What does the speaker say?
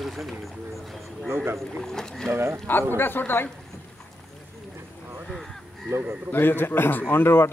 हात खुट्टा छोड त भाइ। यो चाहिँ अन्डर वाटर।